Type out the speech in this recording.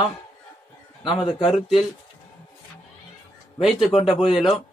நமது கருத்தில் வைத்துக் கொண்ட போதிலும்.